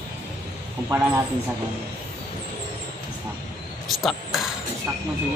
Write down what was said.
Kumpara natin sa stock. Stock. Stock mo.